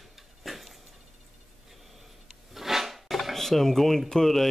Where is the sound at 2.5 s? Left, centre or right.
Centre.